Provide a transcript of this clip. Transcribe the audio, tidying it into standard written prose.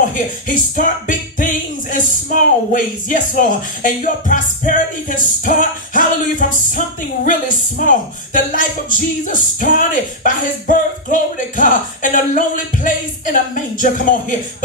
Here. He start big things in small ways. Yes, Lord. And your prosperity can start, hallelujah, from something really small. The life of Jesus started by his birth, glory to God, in a lonely place in a manger. Come on here.